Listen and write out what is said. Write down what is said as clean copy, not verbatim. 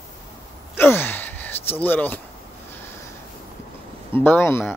It's a little burl nut.